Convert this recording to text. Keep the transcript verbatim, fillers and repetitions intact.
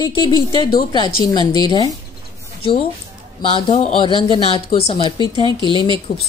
किले के भीतर दो प्राचीन मंदिर हैं जो माधव और रंगनाथ को समर्पित हैं। किले में खूबसूरत।